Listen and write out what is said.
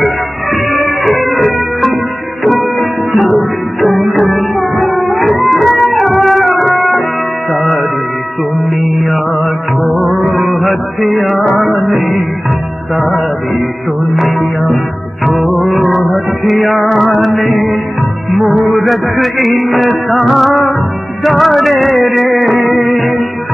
सारी दुनिया को हथियाने, सारी दुनिया को हथियाने, मूर्ख इंसान दौड़े रे।